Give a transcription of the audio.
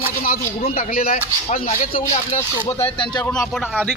आज उघडून टाकलेला आहे. आज नागेश चौगुले आपल्या सोबत आहेत, त्यांच्याकडून आपण अधिक.